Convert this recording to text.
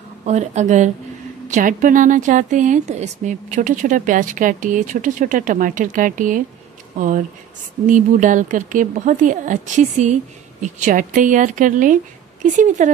और अगर चाट बनाना चाहते हैं तो इसमें छोटा छोटा प्याज काटिए, छोटा छोटा टमाटर काटिए और नींबू डाल करके बहुत ही अच्छी सी एक चाट तैयार कर लें। किसी भी तरह।